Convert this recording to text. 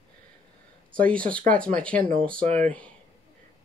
So you subscribe to my channel, so.